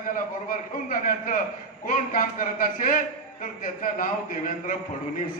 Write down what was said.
समाजाला बरोबर घेऊन जाण्याचं कोण काम करत असेल तर त्याचं नाव देवेंद्र फडणवीस.